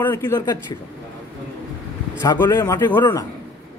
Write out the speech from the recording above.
করার কি দরকার ছিল? ছাগলে মাঠে ঘোরো না।